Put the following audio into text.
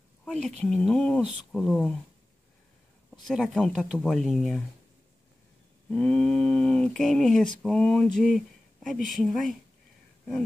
Olha que minúsculo. Ou será que é um tatu bolinha? Quem me responde? Vai, bichinho, vai.